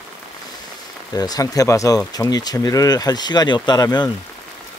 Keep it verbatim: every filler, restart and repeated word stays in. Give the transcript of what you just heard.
예, 상태 봐서 정리 채미를 할 시간이 없다라면.